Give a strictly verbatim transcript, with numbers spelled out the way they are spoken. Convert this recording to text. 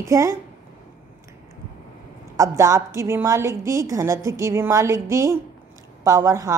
ठीक है। अब दाब की विमा लिख दी, घनत्व की विमा लिख दी, पावर।